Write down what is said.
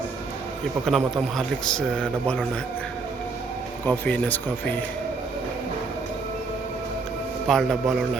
ఈ పక్కన మొత్తం హార్లిక్స్ డబ్బాలు ఉన్నాయి, coffee, Nes coffee, పాల డబ్బాలు ఉన్నాయి.